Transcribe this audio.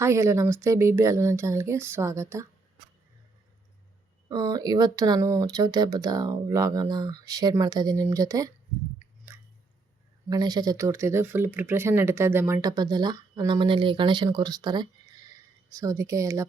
Hi, hello, ನಮಸ್ತೆ. BB ಅಲೋನ ಚಾನಲ್ಗೆ ಸ್ವಾಗತ. ಇವತ್ತು ನಾನು ಚೌತಿ ಹಬ್ಬದ ವ್ಲಾಗನ್ನು ಶೇರ್ ಮಾಡ್ತಾಯಿದ್ದೀನಿ ನಿಮ್ಮ ಜೊತೆ. ಗಣೇಶ ಚತುರ್ಥಿದು ಫುಲ್ ಪ್ರಿಪ್ರೇಷನ್ ನಡೀತಾ ಇದೆ ಮಂಟಪದೆಲ್ಲ. ನಮ್ಮ ಮನೇಲಿ ಗಣೇಶನ ಕೂರಿಸ್ತಾರೆ. ಸೊ ಅದಕ್ಕೆ ಎಲ್ಲ.